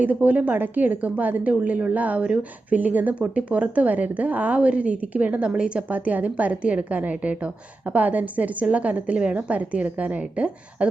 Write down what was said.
ഇതുപോലെ മടക്കിയെടുക്കുമ്പോൾ അതിന്റെ ഉള്ളിലുള്ള ആ ഒരു ഫില്ലിംഗ് ഒന്ന് പൊട്ടി പുറത്ത് വരരുത്. ആ ഒരു രീതിക്ക് വേണം നമ്മൾ ഈ ചപ്പാത്തി ആദ്യം പരത്തിയെടുക്കാനായിട്ട് കേട്ടോ. അപ്പോൾ അതനുസരിച്ചുള്ള കനത്തിൽ വേണം പരത്തിയെടുക്കാനായിട്ട്.